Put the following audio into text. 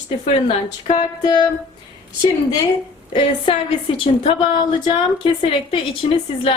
İşte fırından çıkarttım. Şimdi servis için tabağa alacağım. Keserek de içini sizlerle.